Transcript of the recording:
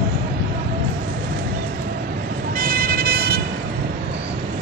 (no speech)